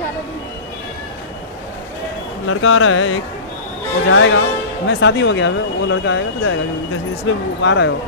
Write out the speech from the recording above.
लड़का आ रहा है एक, वो जाएगा। मैं शादी हो गया, वो लड़का आएगा तो जाएगा, इसलिए वो आ रहा है वो।